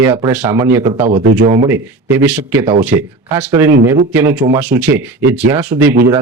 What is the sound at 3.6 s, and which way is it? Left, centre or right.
Speech, centre.